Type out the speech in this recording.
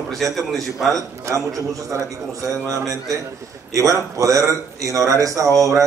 Presidente municipal, me da mucho gusto estar aquí con ustedes nuevamente y bueno, poder ignorar esta obra.